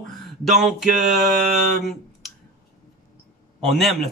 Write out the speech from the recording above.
Donc, on aime le